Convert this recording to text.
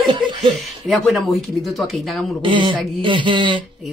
Rĩrĩa kwĩna mohiki nithuĩ twakĩinaga mũno kũu gĩcagi.